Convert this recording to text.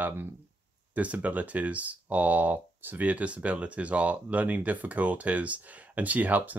disabilities or severe disabilities or learning difficulties, and she helps